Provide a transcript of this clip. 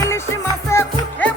ইলিশ মাছে উঠে।